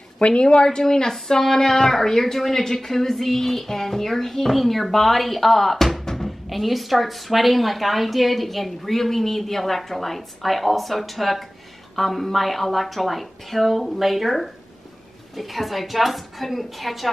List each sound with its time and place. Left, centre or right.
0.3 s speech: left
0.7 s speech: left
1.1 s speech: centre